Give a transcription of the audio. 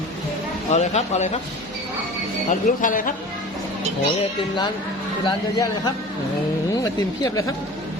เอาเลยครับเอาเลยครับ เอาลูกทานอะไรครับ โอ้ยไอติมร้านเยอะแยะเลยครับโอ้โหไอติมเพียบเลยครับ